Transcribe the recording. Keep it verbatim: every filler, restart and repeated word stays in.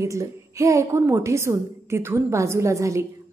हे ऐकून मोठी सून तिथून बाजूला झाली.